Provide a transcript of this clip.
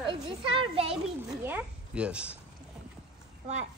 Is this our baby deer? Yes. What?